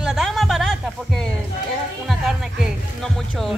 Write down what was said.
La dan más barata porque es una carne que no mucho.